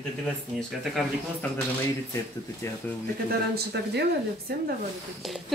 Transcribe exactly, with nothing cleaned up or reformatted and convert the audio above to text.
Это Белоснежка. Это карлик нос, там даже мои рецепты тут я готовил в Так это раньше так делали? Всем давали такие?